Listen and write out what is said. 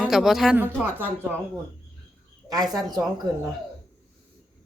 กับบ่ทัน มันถอดสั้นสองพุ่นกายสั้นสองขึ้นเนาะ